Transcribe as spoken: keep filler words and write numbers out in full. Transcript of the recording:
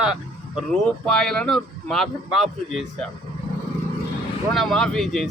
రూపాయలను మాఫీ మాఫీ చేశారు, రుణమాఫీ చేశారు.